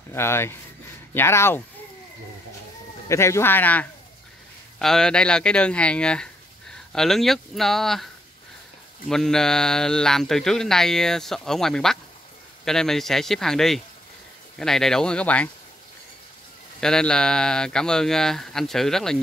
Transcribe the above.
Rồi, Nhã đâu? Đi theo chú hai nè. Đây là cái đơn hàng lớn nhất nó mình làm từ trước đến nay ở ngoài miền Bắc, cho nên mình sẽ ship hàng đi. Cái này đầy đủ hơn các bạn. Cho nên là cảm ơn anh Sự rất là nhiều.